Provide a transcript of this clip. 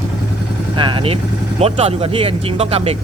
อันนี้รถจอดอยู่กับที่จริงๆต้องกำเบรก